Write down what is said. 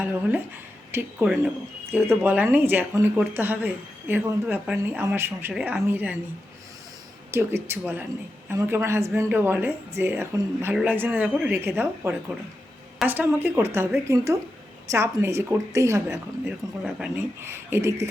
ভালো হলে ঠিক করে নেব। কেউ তো বলার নেই যে এখনই করতে হবে, এরকম তো ব্যাপার নেই। আমার সংসারে আমি রানী, কেউ কিচ্ছু বলার নেই। এমনকি আমার হাজব্যান্ডও বলে যে এখন ভালো লাগছে না যখন, রেখে দাও, পরে করো। কাজটা আমাকে করতে হবে, কিন্তু চাপ নেই যে করতেই হবে এখন, এরকম কোনো ব্যাপার নেই। এদিক থেকে।